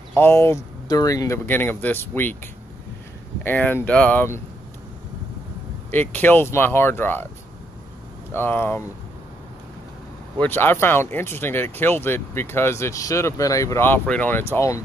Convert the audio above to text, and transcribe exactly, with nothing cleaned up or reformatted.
all during the beginning of this week, and um, it kills my hard drive. Um, which I found interesting that it killed it because it should have been able to operate on its own.